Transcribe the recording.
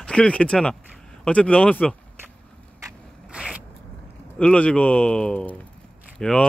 그래도 괜찮아. 어쨌든 넘었어. 눌러주고. 이야.